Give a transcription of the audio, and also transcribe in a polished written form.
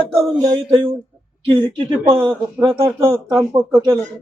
करून घ्या इथं येऊन की किती प्रकारचं काम पक्क केलं.